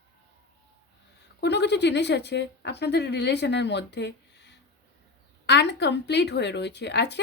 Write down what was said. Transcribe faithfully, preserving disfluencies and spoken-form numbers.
কোনো কিছু জিনিস আছে আপনাদের রিলেশনের মধ্যে আনকমপ্লিট হয়ে রয়েছে। আজকে।